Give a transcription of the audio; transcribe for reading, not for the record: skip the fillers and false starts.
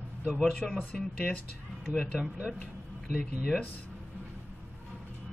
The virtual machine test to a template, click yes.